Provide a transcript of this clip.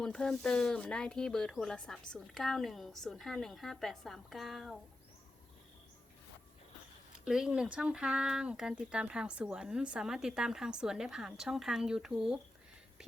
ลเพิ่มเติมได้ที่เบอร์โทรศัพท์ 0910515839 หรืออีกหนึ่งช่องทางการติดตามทางสวน สามารถติดตามทางสวนได้ผ่านช่องทาง YouTube.